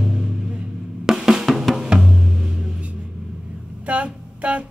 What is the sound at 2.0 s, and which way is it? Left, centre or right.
Music, centre.